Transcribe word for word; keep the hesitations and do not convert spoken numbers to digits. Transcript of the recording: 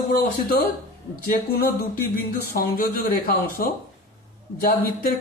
উপর অবস্থিত যে কোনো দুটি বিন্দু সংযোজক রেখা অংশ, যা বৃত্তের।